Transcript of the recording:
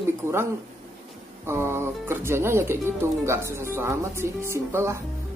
Lebih kurang kerjanya ya kayak gitu, nggak susah-susah amat sih, simple lah.